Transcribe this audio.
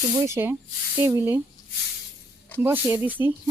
বসে টেবিলে বসিয়ে দিছি।